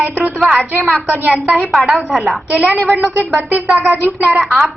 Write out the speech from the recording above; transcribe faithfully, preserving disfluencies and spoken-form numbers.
नेतृत्व अजय माकन यांचाही पाडाव झाला. गेल्या निवडणुकीत बत्तीस जागा जिंकणाऱ्या आप.